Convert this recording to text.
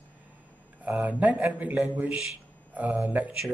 Non-Arabic language lecturer.